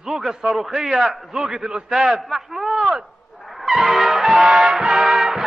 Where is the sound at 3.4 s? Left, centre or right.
Centre.